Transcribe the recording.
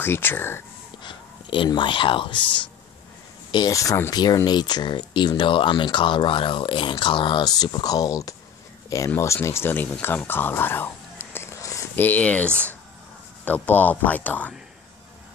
Creature in my house. It is from pure nature, even though I'm in Colorado and Colorado is super cold and most snakes don't even come to Colorado. It is the ball python.